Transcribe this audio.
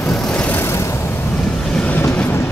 (no speech)